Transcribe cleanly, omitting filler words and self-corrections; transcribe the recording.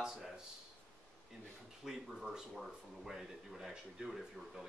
Process in the complete reverse order from the way that you would actually do it if you were building.